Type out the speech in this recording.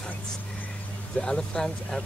The elephants are.